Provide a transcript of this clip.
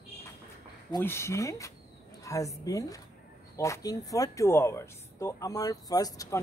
Oishi has been walking for 2 hours. তো আমার first.